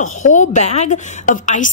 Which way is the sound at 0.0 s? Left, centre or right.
Left.